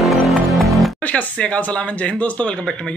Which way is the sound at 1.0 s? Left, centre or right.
Left.